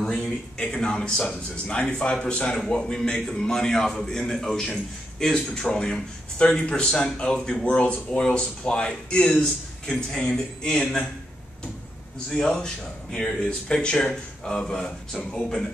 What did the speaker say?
Marine economic substances. 95% of what we make the money off of in the ocean is petroleum. 30% of the world's oil supply is contained in the ocean. Here is a picture of some open